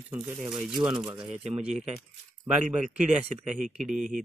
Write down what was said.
इथून कर हे बाई जीवाणू बघा याचे, म्हणजे हे काय बारीक बारीक किडे असतात का, हे किडे हे.